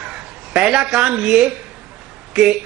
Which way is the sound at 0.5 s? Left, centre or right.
Centre.